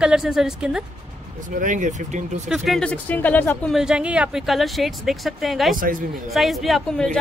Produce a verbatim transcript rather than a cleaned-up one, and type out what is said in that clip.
Colours हैं sir इसके अंदर? इसमें रहेंगे fifteen to fifteen to sixteen colours आपको मिल जाएंगे। आप कलर शेड्स देख सकते हैं गाइस। साइज भी मिल साइज भी आपको मिल।